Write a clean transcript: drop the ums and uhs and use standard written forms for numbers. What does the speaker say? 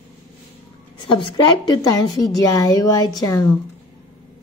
Subscribe to Tanvi DIY channel.